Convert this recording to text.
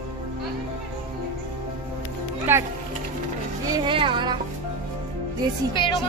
Start. ये है हमारा देसी। पेड़ों।